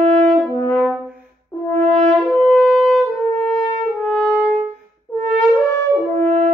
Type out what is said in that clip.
(no speech)